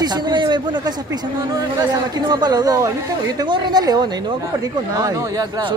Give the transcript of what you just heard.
Sí, no me pone Casa Pizza, no, aquí no va para los dos. Yo tengo Reina Leona y no voy a compartir con nadie. No, ya, claro.